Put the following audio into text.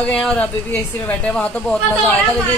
गए हैं और अभी भी एसी में बैठे हैं। वहाँ तो बहुत मजा आया था, लेकिन।